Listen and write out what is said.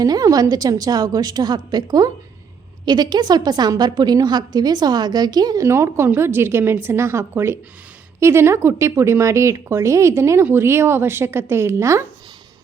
1 ಚಮಚ ಆಗೋಷ್ಟು ಹಾಕಬೇಕು. ಇದಕ್ಕೆ ಸ್ವಲ್ಪ ಸಾಂಬಾರು ಪುಡಿನೂ ಹಾಕ್ತೀವಿ. ಸೊ ಹಾಗಾಗಿ ನೋಡಿಕೊಂಡು ಜೀರಿಗೆ ಮೆಣಸನ್ನು ಹಾಕ್ಕೊಳ್ಳಿ. ಇದನ್ನು ಕುಟ್ಟಿ ಪುಡಿ ಮಾಡಿ ಇಟ್ಕೊಳ್ಳಿ. ಇದನ್ನೇನು ಹುರಿಯೋ ಅವಶ್ಯಕತೆ ಇಲ್ಲ.